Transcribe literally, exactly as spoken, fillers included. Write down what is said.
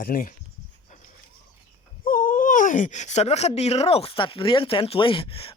นี่ โอ้ยสารคดีโรคสัตว์เลี้ยงแสนสวย